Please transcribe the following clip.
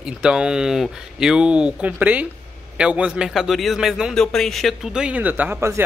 Então eu comprei algumas mercadorias, mas não deu pra encher tudo ainda, tá, rapaziada?